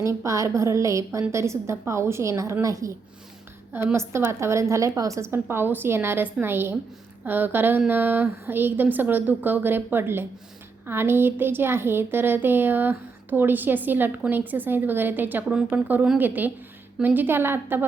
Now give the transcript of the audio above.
आणि पार भरलं आहे, पण तरीसुद्धा पाऊस येणार नाही. मस्त वातावरण झालं आहे पावसाचं, पण पाऊस येणारच नाही आहे, कारण एकदम सगळं धुकं वगैरे पडलं आहे. आणि ते जे आहे तर ते थोडीशी अशी लटकून एक्सरसाइज वगैरे त्याच्याकडून पण करून घेते, म्हणजे त्याला आत्ता.